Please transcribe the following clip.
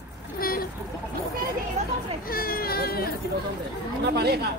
Mujeres y dos hombres. Dos mujeres y dos hombres. Una pareja.